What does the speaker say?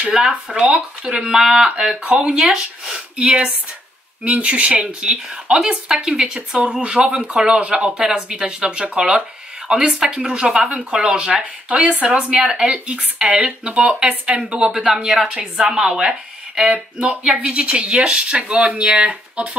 Szlafrok, który ma kołnierz i jest mięciusieńki. On jest w takim, wiecie co, różowym kolorze. O, teraz widać dobrze kolor. On jest w takim różowawym kolorze. To jest rozmiar LXL, no bo SM byłoby dla mnie raczej za małe. No, jak widzicie, jeszcze go nie otworzyłem.